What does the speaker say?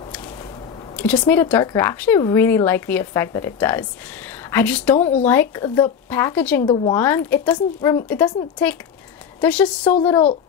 It just made it darker. I actually really like the effect that it does. I just don't like the packaging, the wand. It doesn't take, there's just so little.